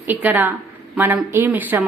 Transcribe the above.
ఇక్కడ మనం ఈ మిశ్రమం.